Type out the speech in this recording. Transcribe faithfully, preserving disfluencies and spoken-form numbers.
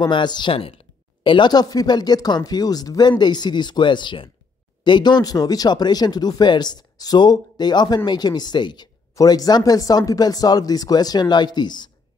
Maths channel. A lot of people get confused when they see this question. They don't know which operation to do first, so they often make a mistake. For example, some people solve this question like this.